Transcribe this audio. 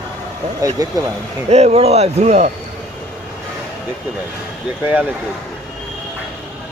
এই দেখতে পাইনি। এ বড় ভাই শুনো। দেখতে পাইনি, বেখয়ালে চলছে।